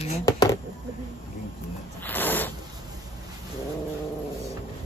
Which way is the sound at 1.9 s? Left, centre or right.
Centre.